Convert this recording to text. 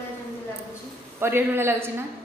ପରିବା ଭଳିଆ ଲାଗୁଛି ନା?